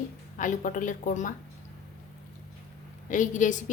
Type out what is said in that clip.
আলু পটলের কোরমা। এই রেসিপি।